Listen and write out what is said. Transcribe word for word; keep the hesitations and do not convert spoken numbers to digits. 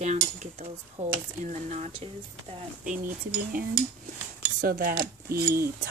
Down to get those poles in the notches that they need to be in so that the